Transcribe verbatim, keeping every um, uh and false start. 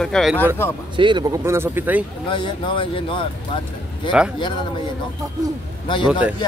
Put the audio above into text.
Ahí le voy, sí, le voy a comprar una sopita ahí. No, no me llenó, padre. ¿Ah? Pierna no me llenó. No, no te.